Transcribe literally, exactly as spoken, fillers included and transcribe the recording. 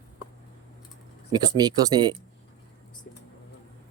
Mikos-mikos ni.